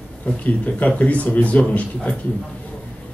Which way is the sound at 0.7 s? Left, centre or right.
Left.